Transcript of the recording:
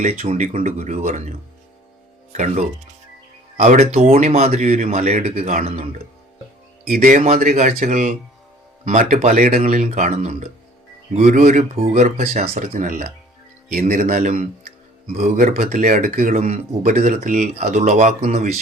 ചൂണ്ടിക്കൊണ്ട് ഗുരു പറഞ്ഞു, കണ്ടോ, അവിടെ തോണി മാതിരി ഒരു മലയിടുക്ക് കാണുന്നുണ്ട്. ഇതേമാതിരി കാഴ്ചകൾ മറ്റ് പലയിടങ്ങളിലും കാണുന്നുണ്ട്. ഗുരു ഒരു ഭൂഗർഭ ശാസ്ത്രജ്ഞനല്ല. എന്നിരുന്നാലും ഭൂഗർഭത്തിലെ അടുക്കുകളും ഉപരിതലത്തിൽ അതുളവാക്കുന്ന.